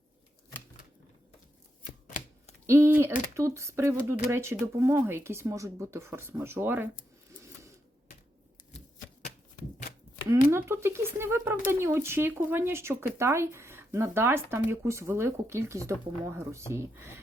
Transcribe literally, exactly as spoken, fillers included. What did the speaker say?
І тут з приводу, до речі, допомоги, якісь можуть бути форс-мажори. Ну, тут якісь невиправдані очікування, що Китай надасть там якусь велику кількість допомоги Росії.